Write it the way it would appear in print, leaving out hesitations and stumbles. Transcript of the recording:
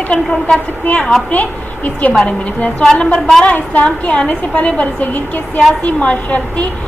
Control कर सकते हैं, आपने इसके बारे में लिखना है। सवाल नंबर 12, इस्लाम के आने से पहले बर्रेसगीर के सियासी, माशरती।